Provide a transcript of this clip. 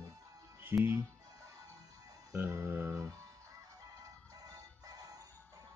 G.